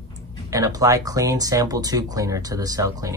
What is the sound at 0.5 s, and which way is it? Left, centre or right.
Speech, centre.